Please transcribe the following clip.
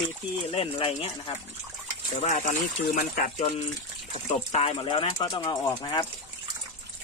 มีที่เล่นอะไรเงี้ยนะครับ แต่ว่าตอนนี้คือมันกัดจนผักตบตายหมดแล้วนะก็ต้องเอาออกนะครับ